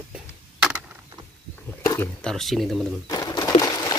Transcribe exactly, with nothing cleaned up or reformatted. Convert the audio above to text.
Oke, taruh sini teman-teman.